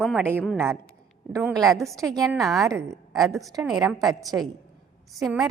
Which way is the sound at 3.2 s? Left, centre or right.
Centre.